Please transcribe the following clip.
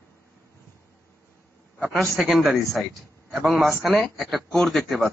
আপনার secondary site এবং মাঝখানে একটা কোর দেখতে পাচ্ছেন।